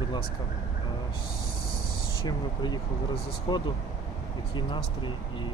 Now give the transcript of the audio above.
Будь ласка, з чим ви приїхали зараз зі Сходу, який настрій і